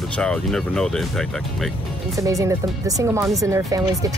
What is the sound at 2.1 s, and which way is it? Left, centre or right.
Speech, centre.